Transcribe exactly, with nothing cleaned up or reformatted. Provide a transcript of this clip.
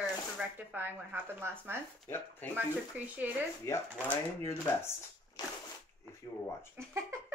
For rectifying what happened last month. Yep, thank Much you. Appreciated. Yep, Ryan, you're the best. If you were watching.